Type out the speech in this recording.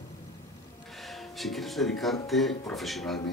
Si quieres dedicarte profesionalmente